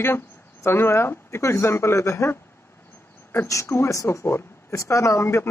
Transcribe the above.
ठीक है, समझ में आया। एक और एग्जाम्पल लेते हैं H2SO4। इसका नाम भी अपने।